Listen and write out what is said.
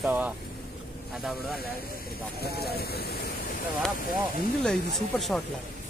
அது அப்படிதான் விளையாடிட்டு இருக்கு. அப்ப எங்கல இது சூப்பர் ஷாட்ல.